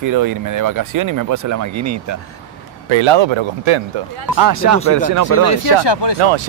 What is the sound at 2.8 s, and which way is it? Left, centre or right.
Speech, right.